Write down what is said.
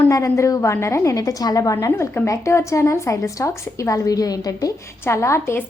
ఉన్నారు అందరూ? బాగున్నారా? నేనైతే చాలా బాగున్నాను. Welcome back to our channel Shailu stocks. ఇవాళ వీడియో ఏంటంటే చాలా టేస్ట్.